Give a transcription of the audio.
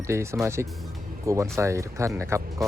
สวัสดีสมาชิกกูบอนไซทุกท่านนะครับ ก็